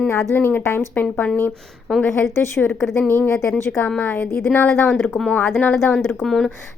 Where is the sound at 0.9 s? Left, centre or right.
Left.